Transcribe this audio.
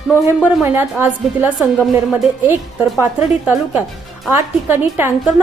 November महिन्यात आज मितीला संगमनेरमध्ये 1 तर पाथर्डी तालुक्यात 8 ठिकाणी टँकरनं.